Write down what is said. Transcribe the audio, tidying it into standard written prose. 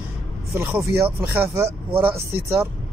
في الخفية، في الخفاء، وراء الستار.